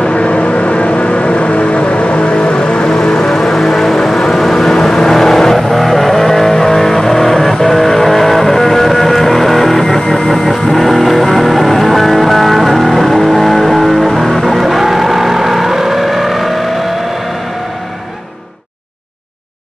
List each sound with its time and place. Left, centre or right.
0.0 s vehicle: left; by 16.4 s centre